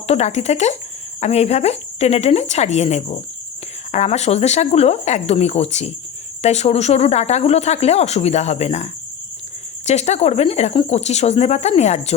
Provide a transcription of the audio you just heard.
ডাঁটি থেকে আমি এইভাবে টেনে টেনে ছাড়িয়ে নেব। আর আমার সজনে শাকগুলো একদমই কচি, তাই সরু সরু ডাঁটাগুলো থাকলে অসুবিধা হবে না। চেষ্টা করবেন এরকম কচি সজনে পাতা নেওয়ার জন্য।